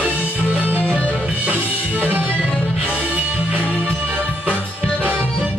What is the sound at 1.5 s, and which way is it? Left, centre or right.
Music, right.